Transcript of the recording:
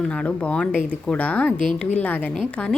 బాగుండే ఇది కూడా గెయింట్ వీల్ లాగానే, కానీ.